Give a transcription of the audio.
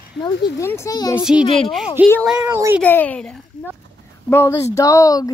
No, he didn't say anything. Yes, he did. He literally did. No. Bro, this dog.